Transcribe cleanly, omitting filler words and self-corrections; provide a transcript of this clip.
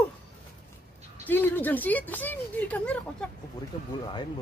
Sini lu jangan situ, sini di kamera kocak. Kok buriknya lain.